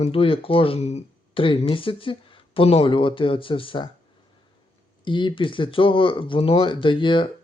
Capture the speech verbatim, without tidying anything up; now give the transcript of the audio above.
Рекомендує кожен три місяці поновлювати оце все. І після цього воно дає.